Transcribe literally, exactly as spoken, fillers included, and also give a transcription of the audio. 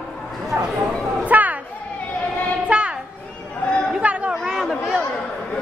Tosh, Tosh, you gotta go around the building.